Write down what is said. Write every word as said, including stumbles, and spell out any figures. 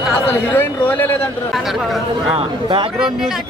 అసలు హీరోయిన్ రోలే లేదంటున్నారు. Background music.